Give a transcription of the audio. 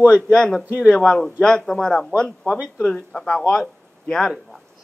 હોય ત્યાં નથી રહેવાનું, જ્યાં તમારા મન પવિત્ર થતા હોય ત્યાં રહેવાનું.